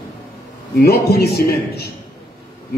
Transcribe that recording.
No kunhisimentus,